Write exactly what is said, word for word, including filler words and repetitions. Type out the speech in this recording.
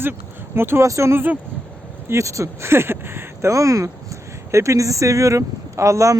Motivasyonunuzu iyi tutun. Tamam mı? Hepinizi seviyorum. Allah'a